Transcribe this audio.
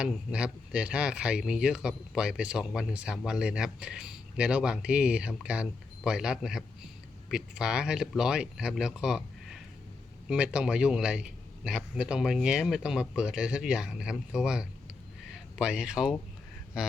นะครับ แต่ถ้าไข่มีเยอะก็ปล่อยไป 2 วันถึง 3 วันเลยนะครับ ในระหว่างที่ทำการปล่อยรัดนะครับ ปิดฝาให้เรียบร้อยนะครับ แล้วก็ ไม่ต้องมายุ่งอะไรนะครับ ไม่ต้องมาแง้มไม่ต้องมาเปิดอะไรสักอย่างนะครับ เพราะว่า ปล่อยให้เขา